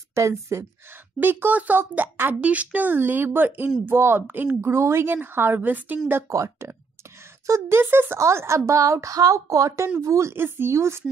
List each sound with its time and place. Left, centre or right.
0.1 s a woman's voice: right
1.2 s a child's voice: right
6.2 s a woman's voice: right
8.2 s a woman's voice: right
10.3 s speech: right